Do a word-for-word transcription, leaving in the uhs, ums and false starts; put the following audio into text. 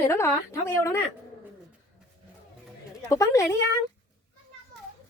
นื่อยแล้วเหรอเท้าเอวแล้วน่ะ ปกป้องเหนื่อยหรือยัง?